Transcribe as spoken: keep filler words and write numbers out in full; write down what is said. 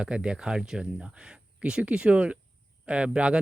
দেখার জন্য। কিছু কিছু বাগান।